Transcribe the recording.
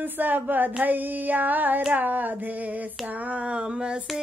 बधैया राधे श्याम।